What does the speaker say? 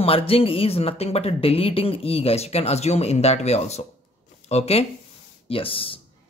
Merging is nothing but deleting E, guys. You can assume in that way also. Okay, yes.